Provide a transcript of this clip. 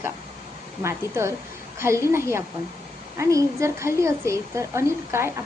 का? माती तर खाल्ली नाही आपण? आणि जर खाल्ली असेल तर अनिल काय?